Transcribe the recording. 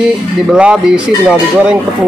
Dibelah, diisi, tinggal digoreng.